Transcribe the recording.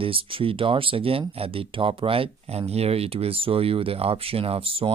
These three dots again at the top right, and here it will show you the option of show